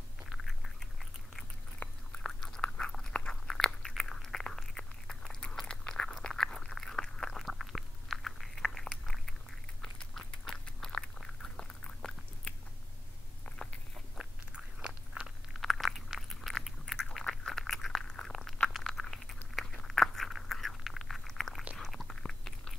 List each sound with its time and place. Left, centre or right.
0.4 s cat: centre
1.8 s biting: left
2.2 s biting: centre
3.1 s chewing: centre
10.1 s a sound: centre
14.1 s biting: centre
15.5 s chewing: centre
16.4 s a sound: centre
22.2 s chewing: centre